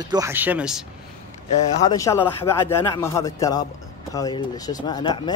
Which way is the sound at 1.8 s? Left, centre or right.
Centre.